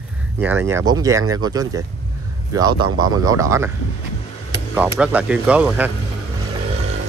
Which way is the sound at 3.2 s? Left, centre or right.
Centre.